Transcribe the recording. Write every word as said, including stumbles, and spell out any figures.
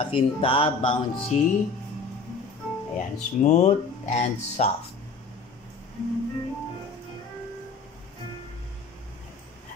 Makintab, bouncy. Ayan, smooth and soft.